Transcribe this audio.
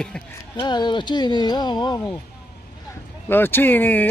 Dale, los chinis, vamos, vamos. Los chinis.